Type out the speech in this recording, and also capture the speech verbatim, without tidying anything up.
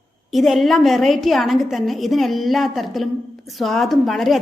ഇതെല്ലാം വെറൈറ്റി ആണെങ്കിൽ തന്നെ ഇതിനെല്ലാ തരത്തിലും സ്വാദും വളരെ.